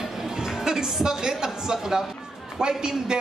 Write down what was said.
Ang sakit, ang saklap. Why Team